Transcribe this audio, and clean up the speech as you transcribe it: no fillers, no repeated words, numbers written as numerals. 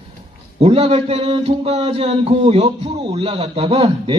올라갈 때는 통과하지 않고 옆으로 올라갔다가.